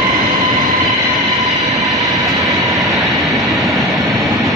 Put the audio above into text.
(no speech)